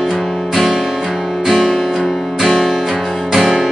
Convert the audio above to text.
(no speech)